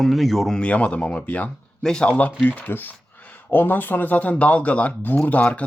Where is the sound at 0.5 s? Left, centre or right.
Centre.